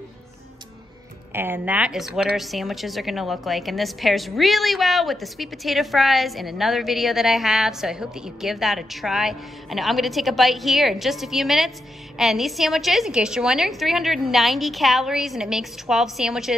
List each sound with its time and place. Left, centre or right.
1.3 s a woman's voice: centre